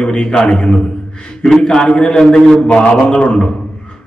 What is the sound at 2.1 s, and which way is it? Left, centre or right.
Speech, centre.